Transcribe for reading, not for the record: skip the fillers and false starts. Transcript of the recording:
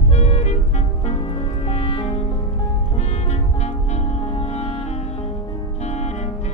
(no speech)